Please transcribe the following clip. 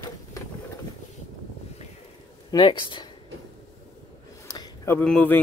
Next, I'll be moving